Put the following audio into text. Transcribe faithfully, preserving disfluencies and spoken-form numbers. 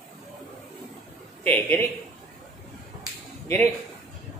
Okay, get it? Get it?